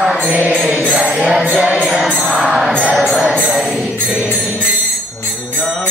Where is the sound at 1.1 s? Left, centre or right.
Centre.